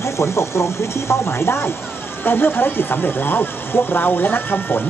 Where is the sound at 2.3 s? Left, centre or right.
Left.